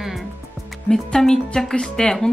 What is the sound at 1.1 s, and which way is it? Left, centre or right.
Speech, centre.